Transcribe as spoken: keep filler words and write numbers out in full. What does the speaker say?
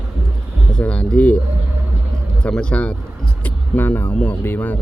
สถานที่ ธรรมชาติ หน้าหนาวหมอกดีมาก